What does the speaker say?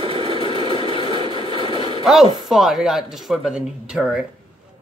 Oh, fuck! I got destroyed by the new turret.